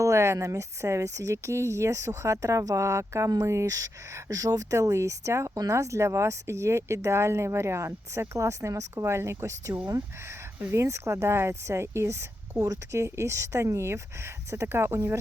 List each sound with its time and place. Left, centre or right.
0.0 s speech: right
12.5 s speech: right
12.9 s speech: right